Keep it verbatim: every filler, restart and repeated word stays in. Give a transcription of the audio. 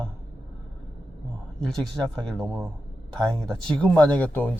어, 일찍 시작하길 너무 다행이다. 지금 만약에 또.